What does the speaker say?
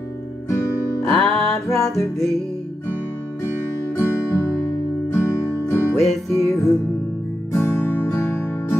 I'd rather be than with you.